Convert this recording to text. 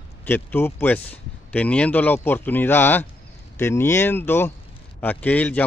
Que tú, pues, teniendo la oportunidad, teniendo aquel